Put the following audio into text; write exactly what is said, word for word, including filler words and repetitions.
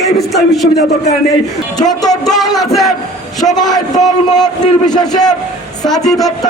এই ইসলামী বিশ্ববিদ্যালয় দরকার নেই। যত দল আছে সবাই দল মত নির্বিশেষে সাজিদ হত্যা।